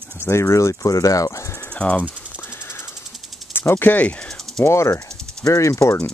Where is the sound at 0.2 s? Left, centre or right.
Left.